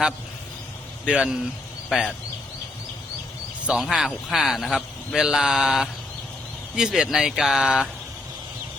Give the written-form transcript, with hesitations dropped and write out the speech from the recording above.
ครับ เดือน 8 2565 นะครับ เวลา 21นาฬิกา